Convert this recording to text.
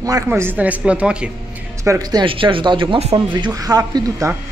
Marca uma visita nesse plantão aqui. Espero que tenha te ajudado de alguma forma, um vídeo rápido, tá?